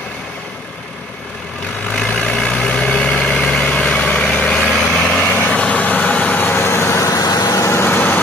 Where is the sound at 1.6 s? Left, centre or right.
Left.